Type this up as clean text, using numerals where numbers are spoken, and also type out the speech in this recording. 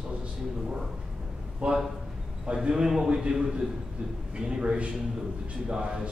Doesn't seem to work. But by doing what we did with the integration of the two guys.